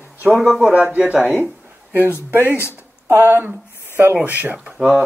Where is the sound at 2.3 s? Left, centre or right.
Right.